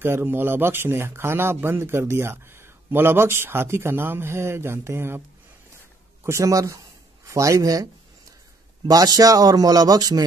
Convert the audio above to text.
कर मौलाबख्श ने खाना बंद कर दिया। मौलाबख्श हाथी का नाम है, जानते हैं आप। क्वेश्चन नंबर 5 है, बादशाह और मौलाबख्श में।